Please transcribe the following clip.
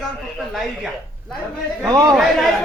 जाऊन फक्त लाईव्ह घ्या. हो.